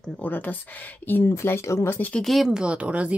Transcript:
Oder dass ihnen vielleicht irgendwas nicht gegeben wird oder sie